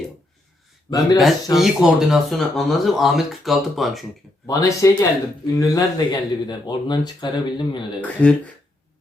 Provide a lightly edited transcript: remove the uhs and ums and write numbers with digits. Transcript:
Ben biraz iyi koordinasyon yapmam lazım. Ahmet 46 puan çünkü. Bana şey geldi. Ünlüler de geldi bir de. Oradan çıkarabildim yine de. 40.